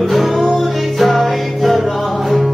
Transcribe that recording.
รู้ในใจตลอด